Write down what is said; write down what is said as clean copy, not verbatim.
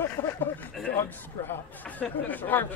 Dog scraps.